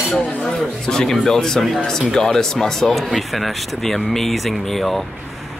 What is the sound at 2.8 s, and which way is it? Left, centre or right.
Speech, centre.